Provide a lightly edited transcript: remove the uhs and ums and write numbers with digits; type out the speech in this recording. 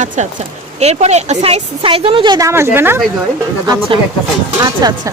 আচ্ছা আচ্ছা, এরপরে সাইজ অনুযায়ী দাম আসবে না? সাইজ হয়, এটা জন্ম থেকে একটা সাইজ। আচ্ছা আচ্ছা।